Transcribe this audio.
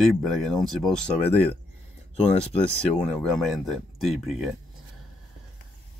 Che non si possa vedere. Sono espressioni ovviamente tipiche.